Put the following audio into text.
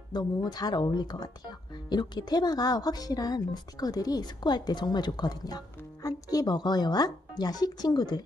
너무 잘 어울릴 것 같아요. 이렇게 테마가 확실한 스티커들이 스코할 때 정말 좋거든요. 한 끼 먹어요와 야식 친구들.